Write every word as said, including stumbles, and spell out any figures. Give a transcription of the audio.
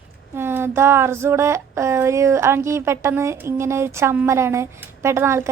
ഇതാ അർസൂടെ ഒരു അവനിക്ക് പെട്ടെന്ന് ഇങ്ങനെ ഒരു ചമ്മലാണ്, പെട്ടെന്ന് ആൾക്കാർ.